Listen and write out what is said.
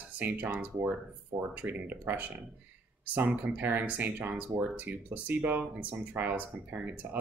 St. John's wort for treating depression. Some comparing St. John's wort to placebo and some trials comparing it to